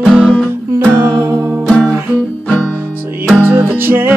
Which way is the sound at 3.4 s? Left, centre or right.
Right.